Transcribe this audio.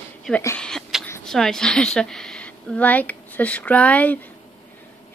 Sorry. Like, subscribe.